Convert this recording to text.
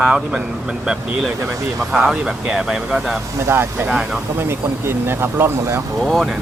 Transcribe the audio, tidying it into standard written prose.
ร้าวที่มันแบบนี้เลยใช่ไหมพี่มะพร้าวที่แบบแก่ไปมันก็จะ ไม่ได้ ไม่ได้เนอะ ก็ไม่มีคนกินนะครับร่อนหมดแล้ว โอ้เนี่ย